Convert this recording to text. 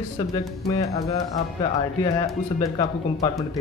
इस सब्जेक्ट में अगर आपका RTI है उस सब्जेक्ट का आपको कंपार्टमेंट।